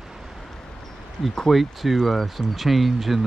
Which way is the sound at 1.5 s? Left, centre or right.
Centre.